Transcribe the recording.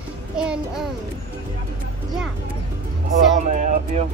And yeah. Hello, how may I help you?